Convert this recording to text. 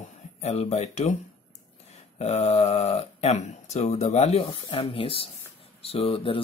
L by 2 m. So the value of m is, so there is